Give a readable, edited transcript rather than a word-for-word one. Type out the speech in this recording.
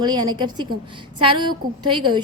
ડુંગળી અને કેપ્સિકમ સારું એવું કૂક થઈ ગયું.